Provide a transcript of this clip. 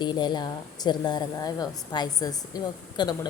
പുതിനയില, ചെറുനാരങ്ങ, ഇവ സ്പൈസസ് ഇവയൊക്കെ നമ്മുടെ.